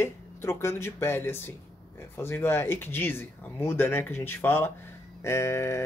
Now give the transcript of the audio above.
Trocando de pele, assim, fazendo a ecdise, a muda, né, que a gente fala.